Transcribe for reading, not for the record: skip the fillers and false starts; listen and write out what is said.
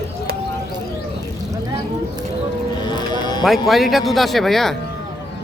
ভাই, কয় লিটার দুধ আসে ভাইয়া?